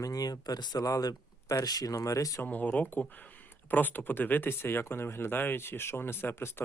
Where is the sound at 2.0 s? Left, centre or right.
Left.